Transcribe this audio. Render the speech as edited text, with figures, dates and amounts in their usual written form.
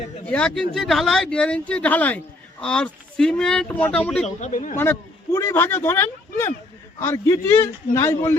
1 ইঞ্চি ঢালাই, 1.5 ইঞ্চি ঢালাই, আর সিমেন্ট মোটামুটি মানে 20 ভাগে ধরেন, বুঝলেন? আর গিটি নাই বললে।